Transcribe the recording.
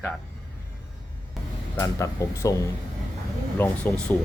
การตัดผมทรง รองทรงสูง